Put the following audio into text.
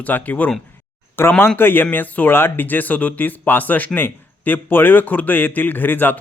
दुचाकीवरून क्रमांक MH 16 DJ 3765ने ते पळवे खुर्द येथील घरी जात.